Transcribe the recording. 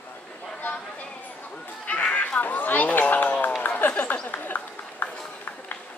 うわ。